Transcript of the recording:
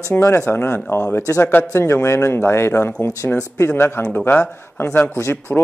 측면에서는 웨지샷 같은 경우에는 나의 이런 공치는 스피드나 강도가 항상 90%